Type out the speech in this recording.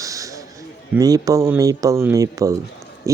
Meeple, Meeple, Meeple.